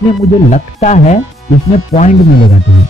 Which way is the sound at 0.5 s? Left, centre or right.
Left.